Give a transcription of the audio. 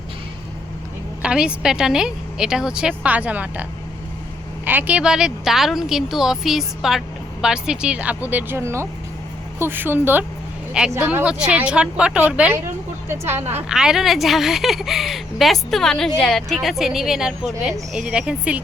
কামিজ প্যাটার্নে এটা হচ্ছে পাজামাটা, একেবারে দারুণ কিন্তু অফিস পার্ট ভার্সিটির আপুদের জন্য খুব সুন্দর, একদম হচ্ছে ঝটপট পরবেন। আয়রন করতে চায় না, আয়রনে যাবে ব্যস্ত মানুষ যারা, ঠিক আছে, নিবেন আর পরবেন। এই যে দেখেন সিল্ক।